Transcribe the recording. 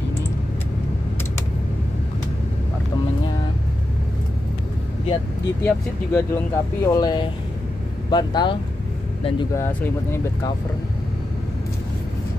Ini apartemennya di tiap seat juga dilengkapi oleh bantal dan juga selimut, ini bed cover.